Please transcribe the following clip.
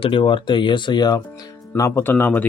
கர்த்தருடைய வார்த்தை ஏசாயா 41ஆம்.